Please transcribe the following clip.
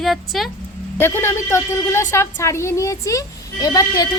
যাচ্ছে। দেখুন আমি তেঁতুলগুলো সব ছাড়িয়ে নিয়েছি। এবার তেঁতুল।